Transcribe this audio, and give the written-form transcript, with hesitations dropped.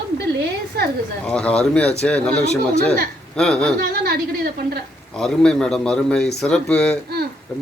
அப்படியே லேசாக இருக்குது சார். ஆஹா, அருமையாச்சே, நல்ல விஷயமாச்சே. உணர்ந்தேன். அதனால தான் நான் அடிக்கடி இதை பண்ணுறேன். அருமை மேடம், அருமை, சிறப்பு.